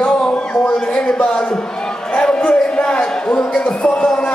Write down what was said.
Y'all more than anybody. Have a great night. We're gonna get the fuck on out.